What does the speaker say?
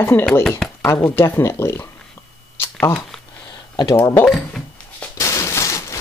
I will definitely. Oh, adorable.